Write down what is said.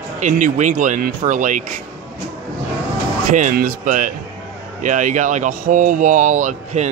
in New England for like pins, but yeah, you got like a whole wall of pins.